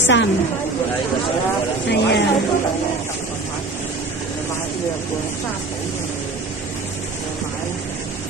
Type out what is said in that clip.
衫。係啊。